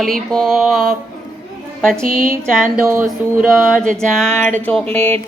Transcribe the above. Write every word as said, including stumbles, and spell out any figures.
Lollipop, પછી ચાંદો, સૂરજ, ઝાડ, chocolate.